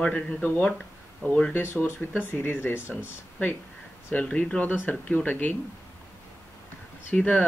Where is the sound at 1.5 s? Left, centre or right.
Left.